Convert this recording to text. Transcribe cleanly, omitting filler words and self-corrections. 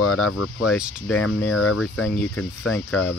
I've replaced damn near everything you can think of.